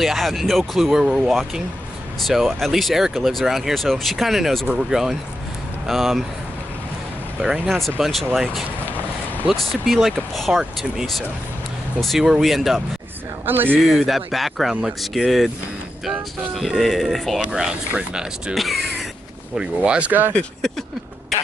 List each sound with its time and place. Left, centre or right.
0.0 s speech: centre
1.0 s speech: centre
2.2 s speech: centre
7.6 s speech: centre
13.5 s speech: right
13.9 s speech: centre
17.5 s speech: centre
18.5 s speech: centre
19.5 s speech: centre
20.1 s speech: right